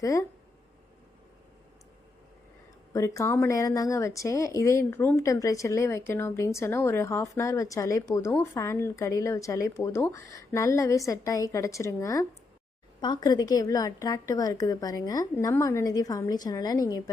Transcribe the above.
ஒரு 1/4 மணி நேரம் தாங்க வச்சேன். இதே ரூம் டெம்பரேச்சர்லேயே வைக்கணும் அப்படின்னு சொன்னால் ஒரு half an hour வச்சாலே போதும். ஃபேன் கடியில் வச்சாலே போதும், நல்லாவே செட் ஆகி கிடச்சிருங்க. பார்க்குறதுக்கே எவ்வளோ அட்ராக்டிவாக இருக்குது பாருங்கள். நம்ம அன்னநிதி ஃபேமிலி சேனலை நீங்கள் இப்போ